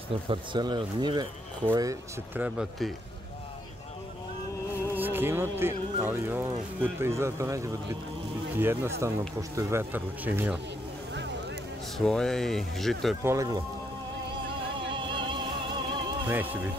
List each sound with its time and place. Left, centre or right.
0.3 s speech: centre
4.9 s speech: centre
12.0 s speech: centre
14.9 s vehicle: centre
15.9 s music: centre